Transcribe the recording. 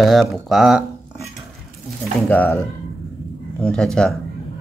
Saya buka, tinggal dengan saja.